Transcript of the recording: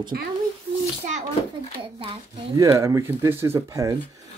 And we can use that one for that thing. Yeah, and we can. This is a pen.